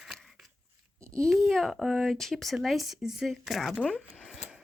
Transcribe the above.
І чіпси Лейс з крабом.